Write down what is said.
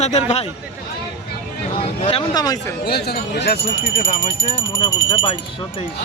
আপনাদের ভাই কেমন দাম হয়েছে? এটা চুক্তিতে দাম হয়েছে মনে বলছে 2200 2300।